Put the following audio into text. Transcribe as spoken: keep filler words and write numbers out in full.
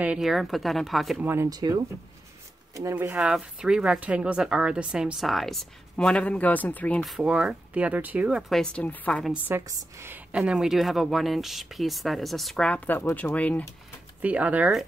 Made here and put that in pocket one and two. And then we have three rectangles that are the same size. One of them goes in three and four. The other two are placed in five and six. And then we do have a one inch piece that is a scrap that will join the other.